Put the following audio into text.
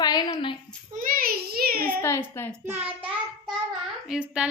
పైన ఉన్నాయి. ఇస్తా ఇస్తా ఇస్తా ఇస్తా.